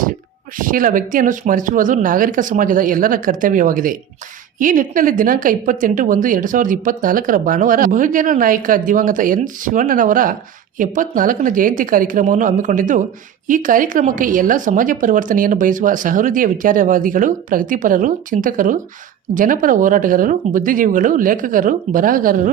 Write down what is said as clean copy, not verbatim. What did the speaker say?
ಶೀಲ ವ್ಯಕ್ತಿಯನ್ನು ಸ್ಮರಿಸುವುದು ನಾಗರಿಕ ಸಮಾಜದ ಎಲ್ಲರ ಕರ್ತವ್ಯವಾಗಿದೆ. ಈ ನಿಟ್ಟಿನಲ್ಲಿ ದಿನಾಂಕ 28-1-2024ರ ಭಾನುವಾರ ಬಹುಜನ ನಾಯಕ ದಿವಂಗತ ಎನ್ ಶಿವಣ್ಣನವರ 74ನೇ ಜಯಂತಿ ಕಾರ್ಯಕ್ರಮವನ್ನು ಹಮ್ಮಿಕೊಂಡಿದ್ದು, ಈ ಕಾರ್ಯಕ್ರಮಕ್ಕೆ ಎಲ್ಲ ಸಮಾಜ ಪರಿವರ್ತನೆಯನ್ನು ಬಯಸುವ ಸಹೃದಯ ವಿಚಾರವಾದಿಗಳು, ಪ್ರಗತಿಪರರು, ಚಿಂತಕರು, ಜನಪರ ಹೋರಾಟಗಾರರು, ಬುದ್ಧಿಜೀವಿಗಳು, ಲೇಖಕರು, ಬರಹಗಾರರು.